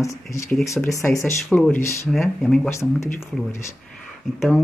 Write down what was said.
A gente queria que sobressaísse as flores, né? Minha mãe gosta muito de flores. Então,